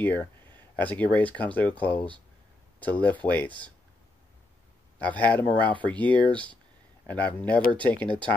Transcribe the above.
Year, as the get ready comes to a close, to lift weights. I've had them around for years, and I've never taken the time.